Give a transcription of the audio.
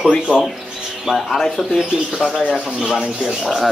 খুবই কম, বা 250 থেকে 300 টাকায় এখন রানিং পেয়ার।